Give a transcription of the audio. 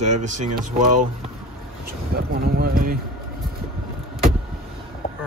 Servicing as well. Chuck that one away.